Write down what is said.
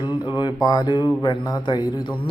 പാല്, വെണ്ണ, തൈര് ഇതൊന്നും.